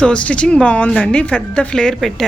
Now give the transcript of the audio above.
So stitching బాగుందండి, పెద్ద flare పెట్టారు.